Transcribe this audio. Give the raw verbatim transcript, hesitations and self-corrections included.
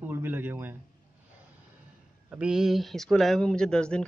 फूल भी लगे हुए हैं। अभी इसको लाए हुए मुझे दस दिन।